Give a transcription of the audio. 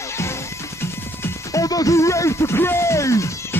All those who raise the craze.